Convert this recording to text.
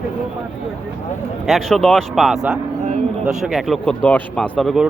110 5। হ্যাঁ দর্শক, 1,10,5। তবে গরু।